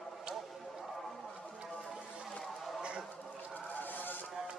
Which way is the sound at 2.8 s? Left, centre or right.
Right.